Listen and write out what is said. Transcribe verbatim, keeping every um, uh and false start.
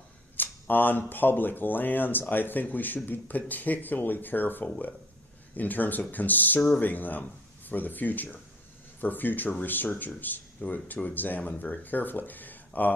On public lands, I think we should be particularly careful with in terms of conserving them for the future, for future researchers to, to examine very carefully. Uh,